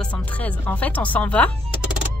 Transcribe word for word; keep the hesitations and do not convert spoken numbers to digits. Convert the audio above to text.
Soixante-treize. En fait, on s'en va.